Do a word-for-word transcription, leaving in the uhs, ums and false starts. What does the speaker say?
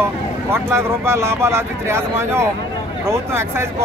కోట్లాది రూపాయల లాభాలు ఆర్జించిన యాజమాన్యం ప్రభుత్వం ఎక్సైజ్.